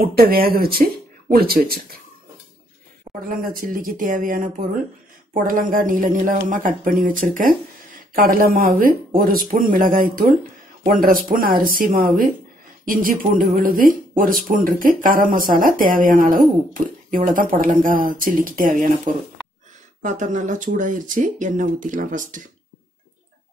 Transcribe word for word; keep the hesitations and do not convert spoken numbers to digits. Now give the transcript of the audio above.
முட்டை வேக வச்சு உளிச்சு வச்சிருக்கேன். புடலங்காய் சில்லிக்கு தேவையான பொருள்: புடலங்காய் நீள நீளமாக கட் பண்ணி வச்சிருக்கேன். கடலை மாவு ஒரு ஸ்பூன், மிளகாய்த்தூள் ஒன்றரை ஸ்பூன், அரிசி மாவு, இஞ்சி பூண்டு விழுது ஒரு ஸ்பூன் இருக்கு, கரம் மசாலா தேவையான அளவு உப்பு. இவ்வளவுதான் புடலங்காய் சில்லிக்கு தேவையான பொருள். பாத்திரம் நல்லா சூடாயிருச்சு, எண்ணெய் ஊற்றிக்கலாம் ஃபர்ஸ்ட்.